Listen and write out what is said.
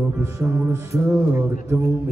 Push on a shove, it don't.